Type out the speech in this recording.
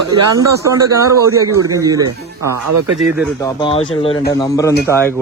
2 ദിവസം കൊണ്ട് കിണർ പകുതിയാക്കി കൊടുക്കുകയും ചെയ്യില്ലേ? ആ, അതൊക്കെ ചെയ്തു തരും കേട്ടോ. അപ്പൊ ആവശ്യമുള്ളവരുണ്ട്, നമ്പർ ഒന്ന് താഴെ.